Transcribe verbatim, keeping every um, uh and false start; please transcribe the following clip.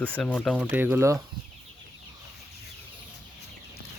মোটামুটি এগুলো।